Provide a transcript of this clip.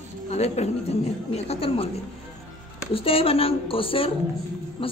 A ver, permítanme. Mira, acá está el molde. Ustedes van a cocer más